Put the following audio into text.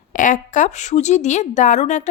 এক কাপ সুজি দিয়ে দারুণ একটা